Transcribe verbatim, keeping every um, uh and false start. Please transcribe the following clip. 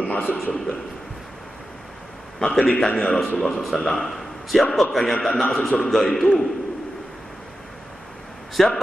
Masuk syurga. Maka ditanya Rasulullah sallallahu alaihi wasallam, siapakah yang tak nak masuk syurga itu? Siapa?